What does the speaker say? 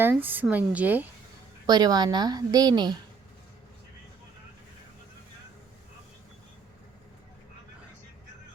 म्हणजे परवाना देणे.